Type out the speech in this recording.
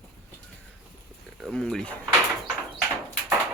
मुंगळी.